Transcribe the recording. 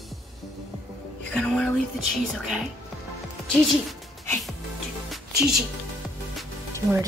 You're gonna wanna leave the cheese, okay? Gigi, hey, Gigi. Do you want to